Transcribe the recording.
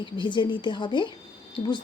ভেজে নিতে হবে। বুঝতে।